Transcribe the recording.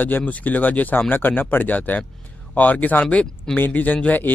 जो है मुश्किलों का जो सामना करना पड़ जाता है। और किसान भाई मेन रीज़न जो है।